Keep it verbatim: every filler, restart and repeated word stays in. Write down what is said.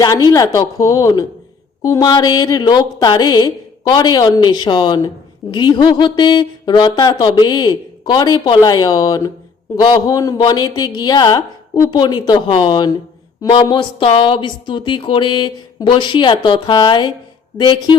জানিলা তখন। কুমারের লোক তারে করে অন্বেষণ, গৃহ হতে রতা তবে করে পলায়ন। গহন বনেতে গিয়া উপনীত হন। মম স্তব স্তুতি করে বসিয়া তথায় দেখি।